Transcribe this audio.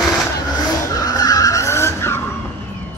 (no speech)